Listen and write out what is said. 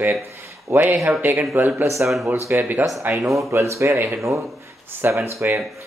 Why I have taken 12 plus 7 whole square? Because I know 12 square, I know 7 square.